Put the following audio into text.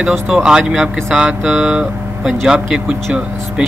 दोस्तों, आज मैं आपके साथ पंजाब के कुछ स्पेशल।